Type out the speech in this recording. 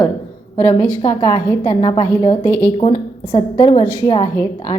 रमेश काका आहेत, त्यांना पाहिलं, ते 69 वर्षीय आहेत.